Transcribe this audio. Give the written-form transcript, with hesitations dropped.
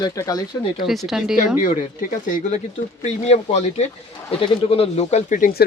একটা কালেকশন, এটা হচ্ছে ক্রিস্টিয়ান ডিওরের, ঠিক আছে? এগুলো কিন্তু প্রিমিয়াম কোয়ালিটির, এটা কিন্তু কোনো লোকাল ফিটিংস এর।